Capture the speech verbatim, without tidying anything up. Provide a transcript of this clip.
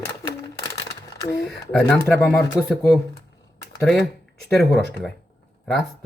Е, Нам треба, Маркусику, три, чотири горошки давай. Раз,